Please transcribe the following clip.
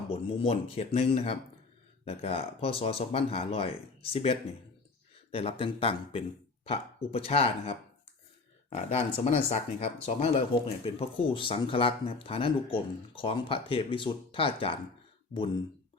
บลหมู่ม่นเขต1นะครับ แล้วก็พศ2511นี่ ได้รับแต่งตั้งเป็นพระอุปชฌาย์นะครับ ด้านสมณศักดิ์นี่ครับ2506เนี่ยเป็นพระครู่สังฆลักษณ์นะครับฐานานุกรมของพระเทพวิสุทธาจารย์บุญ